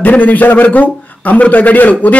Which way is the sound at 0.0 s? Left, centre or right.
Left.